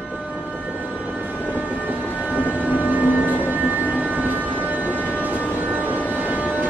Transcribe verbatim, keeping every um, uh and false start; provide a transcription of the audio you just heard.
(no speech)